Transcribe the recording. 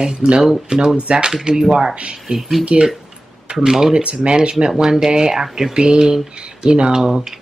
Know exactly who you are. If you get promoted to management one day after being, you know,